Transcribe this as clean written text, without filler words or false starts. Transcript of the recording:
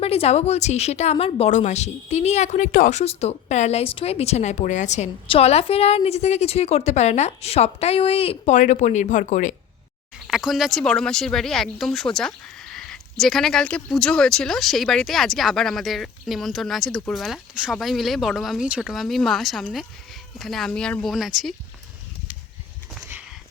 বাড়ি যাবো বলছি সেটা আমার বড় মাসি। তিনি এখন একটু অসুস্থ, প্যারালাইজড হয়ে বিছানায় পড়ে আছেন। চলাফেরা আর নিজে থেকে কিছুই করতে পারে না, সবটাই ওই পরের ওপর নির্ভর করে। এখন যাচ্ছি বড় মাসির বাড়ি, একদম সোজা, যেখানে কালকে পুজো হয়েছিল সেই বাড়িতে আজকে আবার আমাদের নিমন্ত্রণ আছে দুপুরবেলা। তো সবাই মিলে, বড় মামি, ছোটো মামি, মা সামনে, এখানে আমি আর বোন আছি।